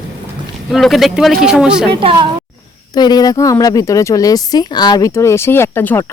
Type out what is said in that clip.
লোকে দেখতে পেলে কি সমস্যা। তো এদিকে দেখো আমরা ভিতরে চলে এসেছি, আর ভিতরে এসেই একটা ঝটকা।